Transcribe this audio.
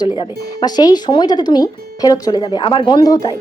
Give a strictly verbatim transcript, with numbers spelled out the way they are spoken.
চলে যাবে, বা সেই সময়টাতে তুমি ফেরত চলে যাবে। আবার গন্ধও তাই।